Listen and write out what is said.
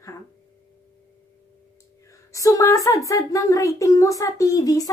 Ha? Sumasadsad ng rating mo sa TV, sa